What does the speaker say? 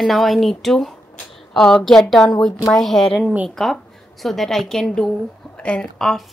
Now I need to get done with my hair and makeup so that I can do an